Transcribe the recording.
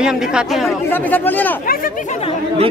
हम दिखाते हैं। पीछे बोलिए ना।